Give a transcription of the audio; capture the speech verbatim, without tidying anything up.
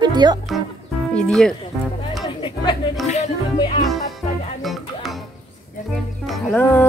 Video. Video. Halo.